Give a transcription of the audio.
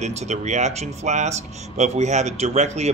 Into the reaction flask, but if we have it directly